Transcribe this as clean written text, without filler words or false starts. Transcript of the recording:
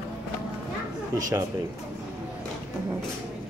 He's shopping.